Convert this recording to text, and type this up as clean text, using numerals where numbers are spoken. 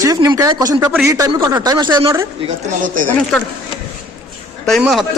Chief, ನಿಮ್ಮ ಕೈ question paper ಈ ಟೈಮಿಗೆ ಕೊಟ್ಟರೆ ಟೈಮ್ ಎಷ್ಟೇ ನೋಡ್ರಿ. ಈಗ 10:45. ಒಂದು ನಿಮಿಷ, ಟೈಮ್ 10.